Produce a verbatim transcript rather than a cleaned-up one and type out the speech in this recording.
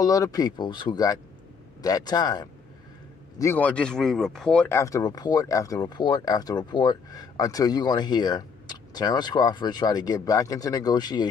Of the peoples who got that time. You're gonna just read report after report after report after report until you're gonna hear Terence Crawford try to get back into negotiation.